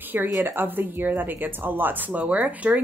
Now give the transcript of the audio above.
period of the year that it gets a lot slower. During